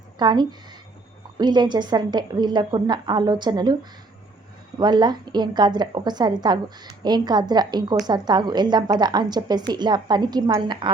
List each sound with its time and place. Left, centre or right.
0.2 s a woman's voice: centre
4.8 s a woman's voice: centre